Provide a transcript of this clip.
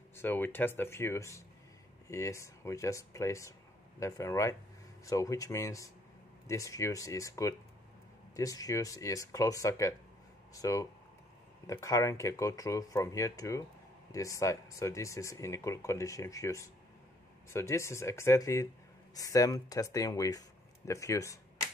So we test the fuse is we just place left and right, so which means this fuse is good. This fuse is closed circuit, so the current can go through from here to this side. So this is in a good condition fuse. So this is exactly same testing with the fuse.